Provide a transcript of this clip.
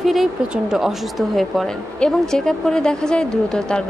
ফিরেই প্রচণ্ড অসুস্থ হয়ে পড়েন এবং চেক আপ করে দেখা যায় দ্রুত তার